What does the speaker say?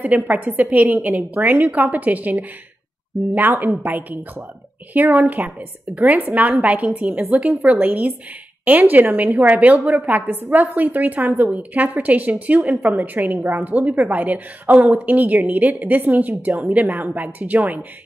In participating in a brand new competition, Mountain Biking Club, here on campus. Grant's mountain biking team is looking for ladies and gentlemen who are available to practice roughly 3 times a week. Transportation to and from the training grounds will be provided along with any gear needed. This means you don't need a mountain bike to join.